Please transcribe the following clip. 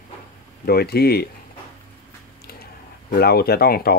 โดยที่ เราจะต้องต่อ